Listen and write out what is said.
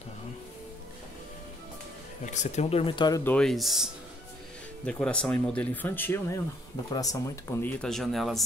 Aqui você tem um dormitório 2. Decoração em modelo infantil, né? Decoração muito bonita, as janelas.